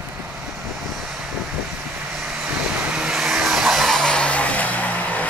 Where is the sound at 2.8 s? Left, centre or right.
Centre.